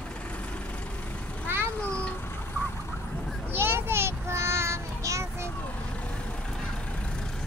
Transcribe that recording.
मामू, ये देखो हम कैसे।